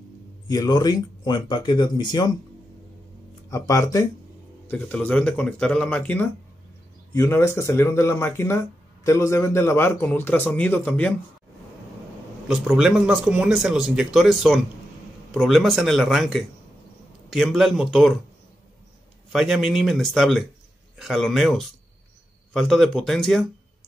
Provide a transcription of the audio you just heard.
y el O-ring o empaque de admisión. Aparte de que te los deben de conectar a la máquina, y una vez que salieron de la máquina, te los deben de lavar con ultrasonido también. Los problemas más comunes en los inyectores son problemas en el arranque, tiembla el motor, falla mínima inestable, jaloneos, falta de potencia.